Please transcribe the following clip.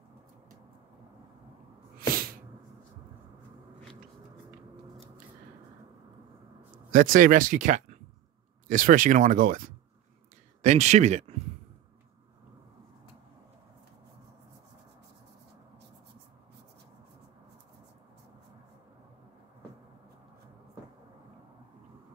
Let's say Rescue Cat is first you're going to want to go with. Then Tribute it.